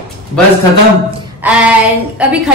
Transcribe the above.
बस खत्म। एंड अभी।